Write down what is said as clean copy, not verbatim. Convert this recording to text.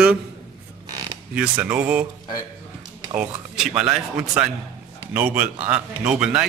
Hier ist der Novo. Hey. Auch Cheat My Life und sein Noble Knight.